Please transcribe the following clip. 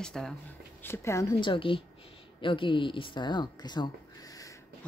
했어요. 실패한 흔적이 여기 있어요. 그래서.